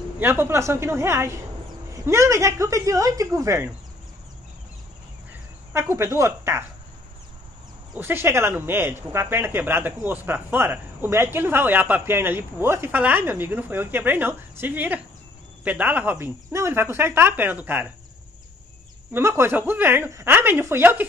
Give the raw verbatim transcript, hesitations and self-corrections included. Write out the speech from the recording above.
E é uma população que não reage. Não, mas a culpa é de outro governo. A culpa é do outro, tá. Você chega lá no médico com a perna quebrada, com o osso pra fora, o médico ele não vai olhar pra perna ali pro osso e falar: ah, meu amigo, não foi eu que quebrei não, se vira. Pedala, Robin. Não, ele vai consertar a perna do cara. Mesma coisa é o governo. Ah, mas não fui eu que